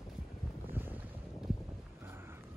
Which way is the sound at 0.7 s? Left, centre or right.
Centre.